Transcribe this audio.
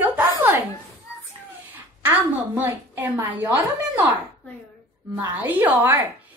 Seu tamanho. A mamãe é maior ou menor? Maior. Maior.